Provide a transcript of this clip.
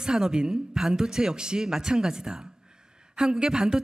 산업인 반도체 역시 마찬가지다. 한국의 반도체